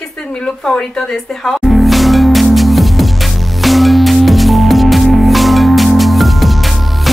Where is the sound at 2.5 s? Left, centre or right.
Centre.